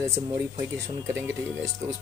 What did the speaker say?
से मॉडिफिकेशन करेंगे, ठीक है गाइस। तो उस